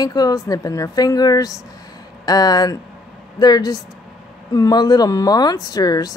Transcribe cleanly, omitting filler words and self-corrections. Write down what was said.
Ankles, nipping their fingers. And they're just little monsters.